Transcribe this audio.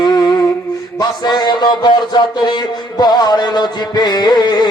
বাসে এলো বরযাত্রী, বর এলো জিপে।